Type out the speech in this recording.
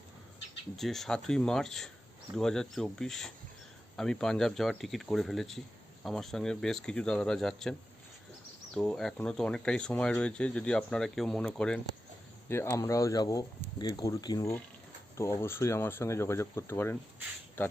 যে 7ই মার্চ 2024 আমি পাঞ্জাব যাওয়ার টিকিট করে ফেলেছি। আমার সঙ্গে বেশ কিছু দাদারা যাচ্ছেন। তো এখনও তো অনেকটাই সময় রয়েছে। যদি আপনারা কেউ মনে করেন যে আমরাও যাব, গিয়ে গরু কিনবো, তো অবশ্যই আমার সঙ্গে যোগাযোগ করতে পারেন। তার।